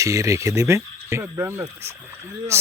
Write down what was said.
রেখে দেবে।